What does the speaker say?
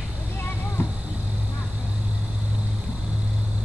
They are.